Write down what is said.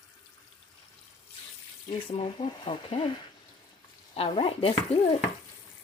Need some more water. Okay. All right, that's good.